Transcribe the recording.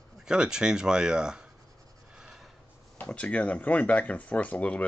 I gotta change my, once again, I'm going back and forth a little bit.